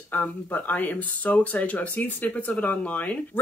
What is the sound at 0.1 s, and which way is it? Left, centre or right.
Speech, left.